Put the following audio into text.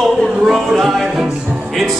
Old Rhode Island, it's